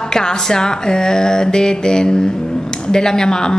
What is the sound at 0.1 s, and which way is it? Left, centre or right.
Speech, centre.